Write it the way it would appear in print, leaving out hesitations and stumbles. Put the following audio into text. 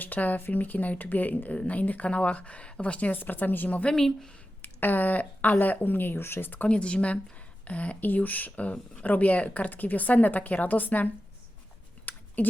Jeszcze filmiki na YouTubie, na innych kanałach właśnie z pracami zimowymi, ale u mnie już jest koniec zimy i już robię kartki wiosenne, takie radosne. I